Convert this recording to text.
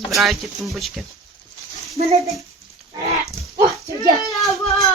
Збирають ті тумбочки. Мене так. О, я.